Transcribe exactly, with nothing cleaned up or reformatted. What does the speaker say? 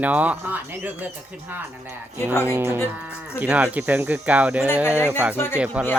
เนาะ ฮอดในเรื่องเลิกก็ขึ้นฮอดนั่นแหละ คิดฮอด อืมคิดฮอดคิดถึงคือเก่าเด้อฝากคุณเจพอล